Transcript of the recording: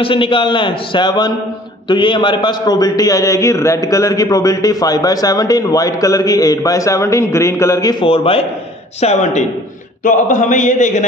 से निकालना है 7, तो ये हमारे पास प्रोबेबिलिटी आ जाएगी रेड कलर की probability 5/17, white colour की 8/17, ग्रीन कलर की 4/17। तो अब हमें ये देखना